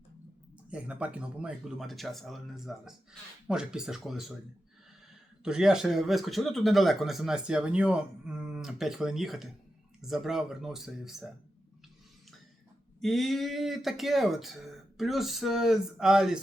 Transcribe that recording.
Я їх на паркінгу помию, як буду мати час, але не зараз. Може, після школи сьогодні. Тож я ще вискочив, ну тут недалеко, на 17 авеню, 5 хвилин їхати. Забрав, вернувся і все. І таке от. Плюс з Аліс.